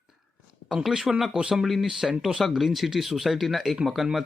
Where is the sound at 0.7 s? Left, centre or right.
Centre.